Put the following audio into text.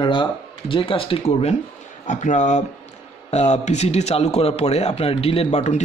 আপনারা যে কাজটি করবেন, আপনারা পিসিটি চালু করার পরে আপনার ডিলেট বাটনটি।